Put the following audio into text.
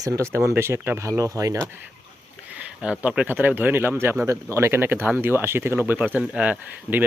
Percentage তেমন বেশি একটা ভালো হয় না। তর্কের খাতিরে আমি ধরে নিলাম যে আপনাদের অনেকে নাকি ধান দিয়েও 80 থেকে 90% ডিমের।